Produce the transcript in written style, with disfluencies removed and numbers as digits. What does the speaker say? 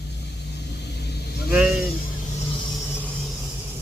Hwnkhe.